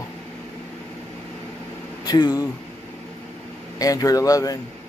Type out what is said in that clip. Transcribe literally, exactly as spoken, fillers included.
To Android eleven.